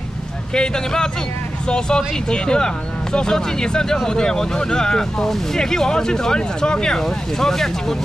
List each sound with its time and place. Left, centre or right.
0.6 s speech: centre